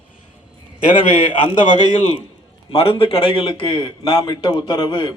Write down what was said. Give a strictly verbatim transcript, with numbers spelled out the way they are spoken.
எனவே அந்த வகையில் மருந்து கடைகளுக்கு நாம் இட்ட உத்தரவு.